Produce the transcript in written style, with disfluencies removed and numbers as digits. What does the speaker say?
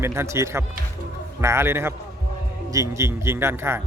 เมนทัลชีตครับ หนาเลยนะครับ ยิงยิงยิงด้านข้าง